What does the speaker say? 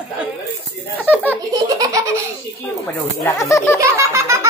Dahil na rin sa Enhanced Community Quarantine o ECQ. Padung ilang.